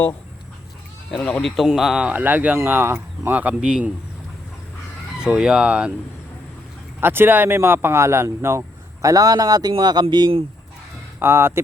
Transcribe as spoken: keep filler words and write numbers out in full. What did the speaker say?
Meron ako ditong ah, alagang ah, mga kambing. So yan. At sila ay may mga pangalan, no? Kailangan ng ating mga kambing uh,